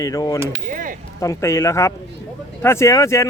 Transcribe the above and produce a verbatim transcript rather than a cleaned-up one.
โดน ต้องตีแล้วครับ ถ้าเสียก็เสีย